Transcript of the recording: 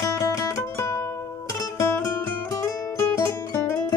(no speech)